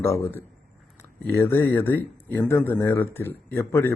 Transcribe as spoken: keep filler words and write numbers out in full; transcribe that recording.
இரண்டாவது, எதை எதை எந்தெந்த நேரத்தில் எப்படி.